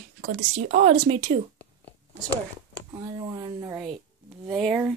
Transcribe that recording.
Clint Steve. Oh, I just made two. I swear. Another one right there.